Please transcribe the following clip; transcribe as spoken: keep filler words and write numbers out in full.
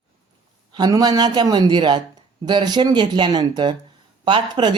हनुमानाच्या मंदिरात दर्शन घेतल्यानंतर पाच प्रदीप.